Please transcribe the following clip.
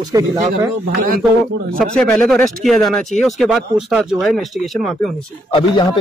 उसके खिलाफ है। उनको सबसे पहले तो अरेस्ट किया जाना चाहिए, उसके बाद पूछताछ जो है, इन्वेस्टिगेशन वहाँ पे होनी चाहिए। अभी यहाँ पे।